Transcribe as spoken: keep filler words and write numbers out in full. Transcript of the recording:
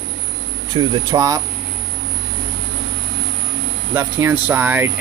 To the top left-hand side.